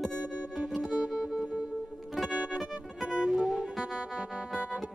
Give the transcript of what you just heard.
(no speech)